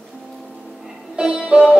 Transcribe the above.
(no speech)